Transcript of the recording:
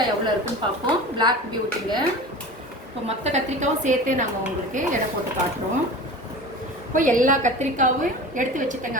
எவ்வளோ இருக்குன்னு பார்ப்போம். பிளாக் பியூட்டிங்க. இப்போ மொத்த கத்திரிக்காவும் சேர்த்தே நாங்கள் உங்களுக்கு எடை போட்டு காட்டுறோம். இப்போ எல்லா கத்திரிக்காவும் எடுத்து வச்சுட்டேங்க.